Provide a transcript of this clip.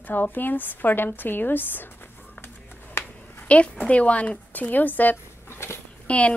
Philippines for them to use if they want to use it. And